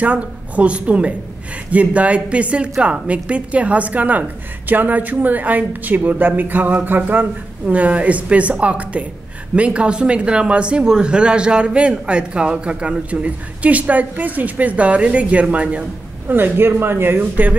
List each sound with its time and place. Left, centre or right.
0.0 s a woman's voice: right
16.3 s a man's voice: right